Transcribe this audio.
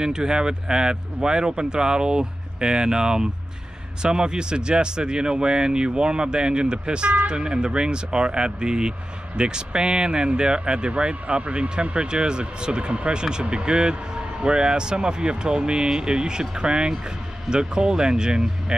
To have it at wide open throttle, and some of you suggested, you know, when you warm up the engine, the piston and the rings are at they expand and they're at the right operating temperatures, so the compression should be good. Whereas some of you have told me you should crank the cold engine.